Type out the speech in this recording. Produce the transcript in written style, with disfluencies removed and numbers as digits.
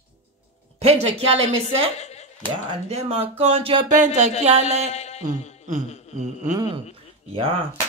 Penta Cali, me say. Yeah, and them a country Penta Cali. Yeah.